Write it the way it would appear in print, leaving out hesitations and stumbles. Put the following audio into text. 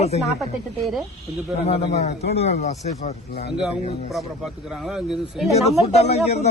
48 பேரு. கொஞ்சம் பேர் நம்ம தோணுகால் சேஃபா இருக்குல்ல. அங்க அவங்க ப்ராப்பரா பாத்துக்கிறாங்களா? அங்க எதுவும் இல்ல, நம்மள்ட்ட. ஃபுட்டெல்லாம் இங்க.